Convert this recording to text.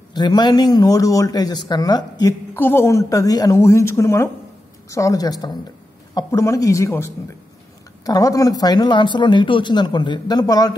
Remaining node voltages కన్నా ఎక్కువ ఉంటుంది అని ఊహించుకుని మనం సాల్వ్ చేస్తూ ఉండే అప్పుడు మనకి ఈజీగా వస్తుంది. తర్వాత మనకి ఫైనల్ ఆన్సర్లో నెగిటివ్ వచ్చింది అనుకోండి, దాని పొలారిటీ.